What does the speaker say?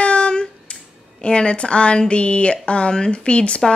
And it's on the FeedSpot.